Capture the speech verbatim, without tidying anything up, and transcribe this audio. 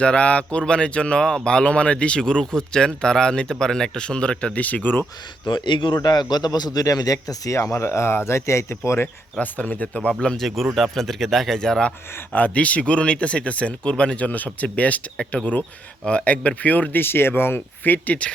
যারা কোরবানির জন্য ভালো মানের দেশি গরু খুঁজছেন, তারা নিতে পারেন একটা সুন্দর একটা দেশি গরু। তো এই গরুটা গত বছর ধরে আমি দেখতেছি আমার আহ, যাইতে আইতে পরে রাস্তার মধ্যে, তো ভাবলাম যে গরুটা আপনাদেরকে দেখাই। যারা আহ, দেশি গরু নিতে চাইতেছেন কোরবানির জন্য সবচেয়ে বেস্ট একটা গরু, আহ, একবার পিওর দেশি এবং ফিট টিট।